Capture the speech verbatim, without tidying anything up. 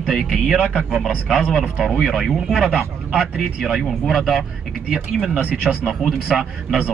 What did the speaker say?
Каира, как вам рассказывал, второй район города. А третий район города, где именно сейчас находимся, называется.